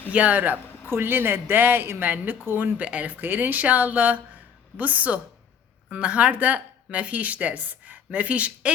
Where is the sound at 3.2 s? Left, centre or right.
Right.